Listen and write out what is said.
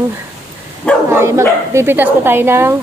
Ay, magpipitas po tayo ng